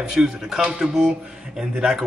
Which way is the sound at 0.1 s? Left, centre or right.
Centre.